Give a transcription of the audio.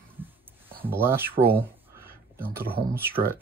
On the last roll, down to the home stretch.